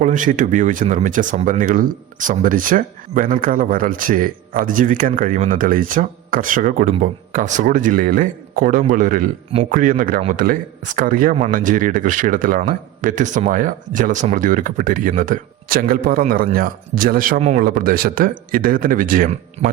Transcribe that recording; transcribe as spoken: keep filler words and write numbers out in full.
Sheet ഉപയോഗിച്ച് നിർമ്മിച്ച സംഭരണികളിൽ സംഭരിച്ച് വേനൽക്കാല വരൾച്ചയെ അതിജീവിക്കാൻ കഴിയുമെന്ന് തെളിയിച്ച കർഷക കുടുംബം. കാസർഗോഡ് ജില്ലയിലെ കോടമ്പളൂരിൽ മുക്കുഴി എന്ന ഗ്രാമത്തിലെ സ്കറിയ മണ്ണഞ്ചേരിയുടെ കൃഷിയിടത്തിലാണ് വ്യത്യസ്തമായ ജലസമൃദ്ധി ഒരുക്കപ്പെട്ടിരിക്കുന്നത്. ചെങ്കൽപ്പാറ നിറഞ്ഞ ജലക്ഷാമമുള്ള പ്രദേശത്ത് ഇദ്ദേഹത്തിന്റെ വിജയം.